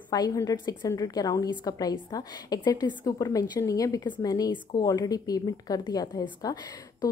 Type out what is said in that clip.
500-600 के अराउंड इसका प्राइस था। एग्जैक्ट इसके ऊपर मेंशन नहीं है because मैंने इसको ऑलरेडी पेमेंट कर दिया था इसका। तो।